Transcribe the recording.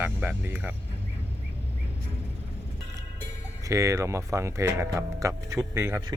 ลังแบบนี้ครับ โอเคเรามาฟังเพลงกันครับกับชุดนี้ครับชุด